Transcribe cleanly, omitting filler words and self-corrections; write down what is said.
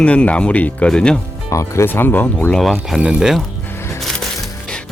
나물이 있거든요. 그래서 한번 올라와 봤는데요.